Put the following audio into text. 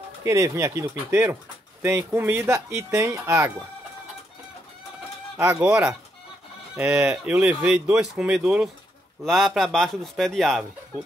Querer vir aqui no pinteiro, tem comida e tem água. Agora, eu levei dois comedouros lá para baixo dos pés de árvore.